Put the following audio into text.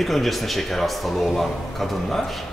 Öncesinde şeker hastalığı olan kadınlar.